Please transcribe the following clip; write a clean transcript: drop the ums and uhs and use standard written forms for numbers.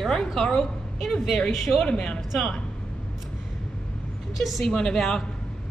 Your own coral in a very short amount of time. You can just see one of our